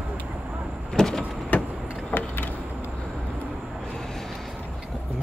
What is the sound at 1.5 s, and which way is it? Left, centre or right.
Vehicle, left.